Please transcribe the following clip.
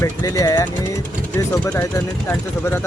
भेटलेली आहे आणि जे सोबत आहे त्यांनी त्यांच्यासोबत आता.